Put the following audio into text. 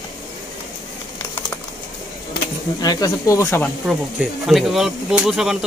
আরেকটা আছে প্রোবো সাবান, প্রোবো। অনেকে বল প্রোবো সাবান তো।